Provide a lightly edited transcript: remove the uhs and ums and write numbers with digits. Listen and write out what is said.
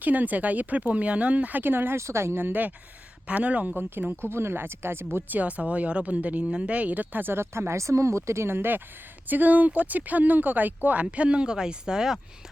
키는 제가 잎을 보면은 확인을 할 수가 있는데 바늘 엉겅퀴는 구분을 아직까지 못 지어서 여러분들이 있는데 이렇다 저렇다 말씀은 못 드리는데 지금 꽃이 폈는 거가 있고 안 폈는 거가 있어요.